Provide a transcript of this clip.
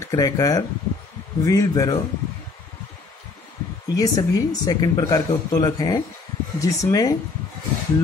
Cracker, wheelbarrow, ये सभी second प्रकार के उत्तोलक हैं जिसमें।